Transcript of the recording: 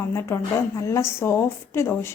വന്നിട്ടുണ്ട്. നല്ല സോഫ്റ്റ് ദോശ.